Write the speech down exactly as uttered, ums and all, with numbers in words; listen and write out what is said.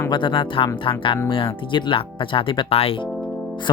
วัฒนธรรมทางการเมืองที่ยึดหลักประชาธิปไตย